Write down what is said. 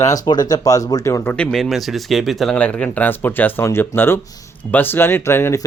Transport అయితే possibility ఉంటుంది. Main main సిటీస్కి, AP, Telangana ఎక్కడికైనా ట్రాన్స్పోర్ట్ చేస్తామని చెప్తున్నారు. బస్ కానీ ట్రైన్ కానీ.